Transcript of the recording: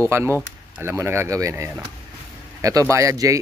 Mo, alam mo na gagawin. Ayan o. Ito via.